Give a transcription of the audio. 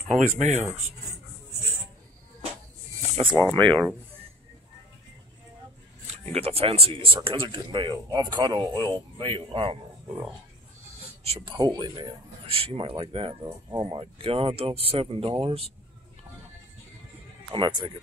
All these mayos. That's a lot of mayo. You get the fancy Sir Kensington mayo, avocado oil mayo. I don't know. Chipotle mayo. She might like that though. Oh my god, though, $7. I'm gonna take it.